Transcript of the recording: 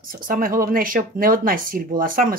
Саме головне, щоб не одна сіль була, саме.